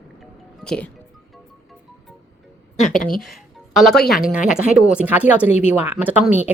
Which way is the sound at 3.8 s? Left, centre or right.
Centre.